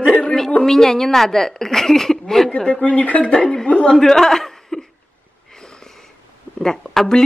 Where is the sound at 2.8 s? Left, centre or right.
Left.